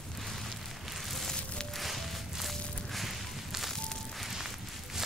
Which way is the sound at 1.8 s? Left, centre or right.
Centre.